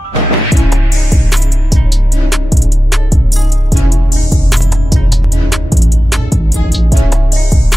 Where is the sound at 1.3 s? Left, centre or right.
Centre.